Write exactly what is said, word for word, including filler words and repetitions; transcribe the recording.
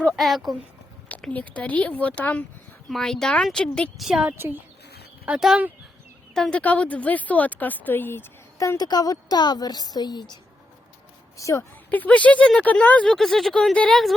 Про еко ліхтарі, вот там майданчик дитячий, а там, там така от висотка стоїть, там така от тавер стоїть. Все. Підпишіться на канал, звук у коментарях.